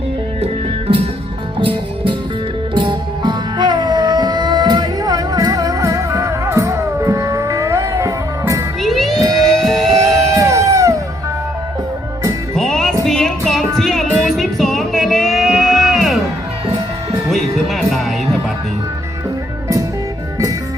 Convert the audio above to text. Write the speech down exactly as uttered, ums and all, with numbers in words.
ขอเสียงกองเชียร์หมู่สิบสองได้แล้ว อุ้ยคือมาหลายแถบัดนี้